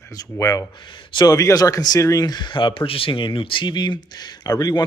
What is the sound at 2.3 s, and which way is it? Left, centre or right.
Speech, left.